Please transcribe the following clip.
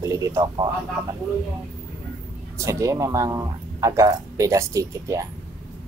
Beli di toko teman-teman. Jadi memang agak beda sedikit ya.